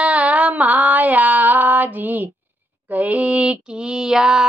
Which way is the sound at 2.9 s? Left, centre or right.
Right.